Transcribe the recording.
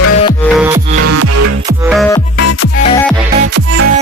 (no speech)